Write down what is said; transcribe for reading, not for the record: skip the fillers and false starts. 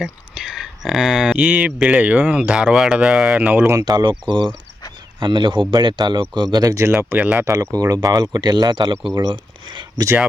ಈ ಬೆಳೆಯು ಧಾರವಾಡದ ನವಲಗುಂದ ತಾಲೂಕು, ಆಮೇಲೆ ಹುಬ್ಬಳ್ಳಿ ತಾಲೂಕು, ಗದಗ ಜಿಲ್ಲಾ ಎಲ್ಲ ತಾಲೂಕುಗಳು, ಬಾಗಲಕೋಟೆ ಎಲ್ಲ ತಾಲೂಕುಗಳು, ಬಿಜಾಪುರ.